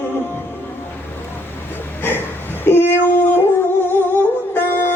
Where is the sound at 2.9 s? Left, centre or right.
Left.